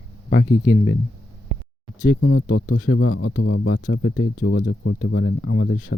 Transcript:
পাখি কিনবেন। যে কোনো তথ্য সেবা অথবা বাচ্চা পেতে যোগাযোগ করতে পারেন আমাদের সাথে।